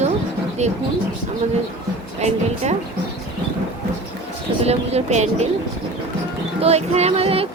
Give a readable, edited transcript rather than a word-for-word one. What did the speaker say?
দেখুন আমাদের প্যান্ডেলটা, শীতলা পুজোর প্যান্ডেল। তো এখানে আমাদের।